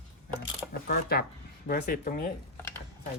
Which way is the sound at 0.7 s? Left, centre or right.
Left.